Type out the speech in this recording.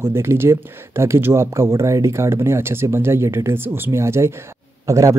को देख लीजिए, ताकि जो आपका voter ID card बने अच्छे से बन जाए, ये डिटेल्स उसमें आ जाए। अगर आप।